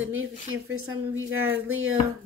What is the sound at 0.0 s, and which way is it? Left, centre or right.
Speech, right.